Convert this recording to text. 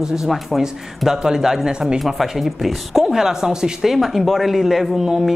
Os smartphones da atualidade nessa mesma faixa de preço. Com relação ao sistema, embora ele leve o nome